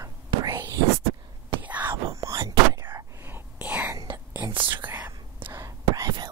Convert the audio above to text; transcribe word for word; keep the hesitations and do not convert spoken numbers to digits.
Praised the album on Twitter and Instagram. Private.